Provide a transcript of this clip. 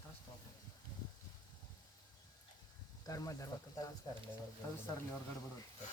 असतो आपण. कर्म धर्म करता. विसरल्यावर गडबड होते.